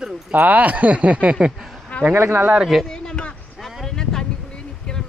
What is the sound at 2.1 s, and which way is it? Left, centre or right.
Speech, right.